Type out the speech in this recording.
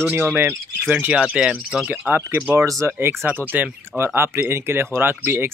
कॉलोनियों में 20 आते हैं, क्योंकि आपके बर्ड्स एक साथ होते हैं और आपने इनके लिए खुराक भी एक।